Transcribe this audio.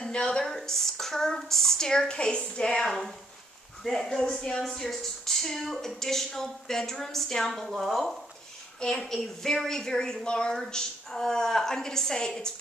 Another curved staircase down that goes downstairs to two additional bedrooms down below, and a very, very large, I'm going to say it's